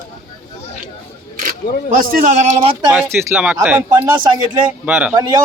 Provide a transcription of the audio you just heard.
35,000ला मागताय. 35ला मागताय. आपण 50 सांगितले. बरं. पण.